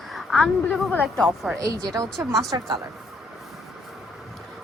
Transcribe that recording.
Unbelievable একটা offer. এই যেটা হচ্ছে মাস্টার্ড কালার।